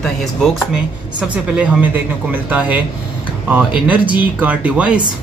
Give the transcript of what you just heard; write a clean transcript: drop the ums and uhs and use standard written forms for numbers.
है इस बॉक्स में। सबसे पहले हमें देखने को मिलता है एनर्जी का डिवाइस।